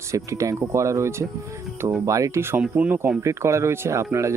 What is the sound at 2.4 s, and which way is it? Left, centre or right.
Speech, right.